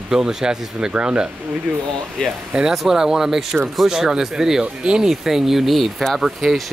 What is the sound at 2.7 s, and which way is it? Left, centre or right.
Speech, centre.